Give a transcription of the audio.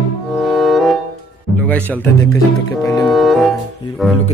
लोग गाइस चलते देखते चल करके पहले लोग को कहाँ है, ये लोग।